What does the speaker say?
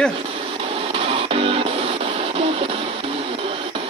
Yeah.